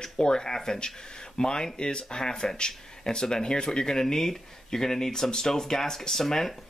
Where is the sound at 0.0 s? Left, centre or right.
Left.